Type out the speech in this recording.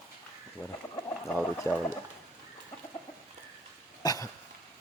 பாரு, நாவருச்சி அவல்.